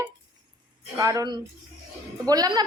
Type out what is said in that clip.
কারণ বললাম না।